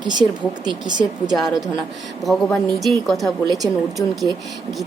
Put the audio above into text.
কিসের ভক্তি, কিসের পূজা আরাধনা? ভগবান নিজেই কথা বলেছেন অর্জুনকে।